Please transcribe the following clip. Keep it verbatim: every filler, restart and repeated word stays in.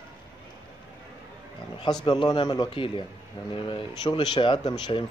يعني حسبي الله ونعم الوكيل. يعني يعني شغل الشائعات ده مش هينفع.